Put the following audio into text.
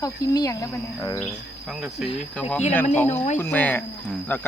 เข้าขี้เมี่ยงแล้วบัดนี้ เออ สังกะสีเฉพาะ ตะกี้แล้วมัน เฮือนของ น้อยๆ คุณแม่ แล้วก